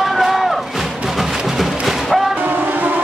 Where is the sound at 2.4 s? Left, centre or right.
Right.